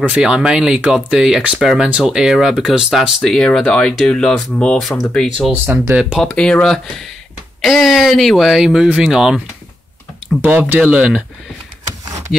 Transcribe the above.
I mainly got the experimental era because that's the era that I do love more from the Beatles than the pop era. Anyway, moving on. Bob Dylan.